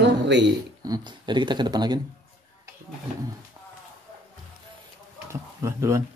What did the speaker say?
Ngeri. Jadi kita ke depan lagi nih. Udah duluan.